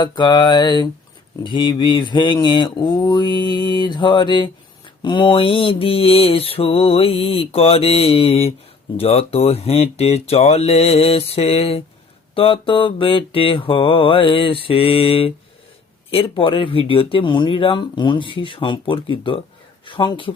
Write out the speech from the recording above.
কায় ঢিবি ভেঙে উই ধরে, মই দিয়ে সই করে, যত হেঁটে চলে সে তত বেটে হয় সে। এর পরের ভিডিওতে মুনিরাম মুন্সি সম্পর্কিত সংক্ষিপ্ত।